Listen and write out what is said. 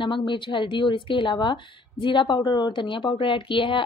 नमक, मिर्च, हल्दी और इसके अलावा ज़ीरा पाउडर और धनिया पाउडर ऐड किया है।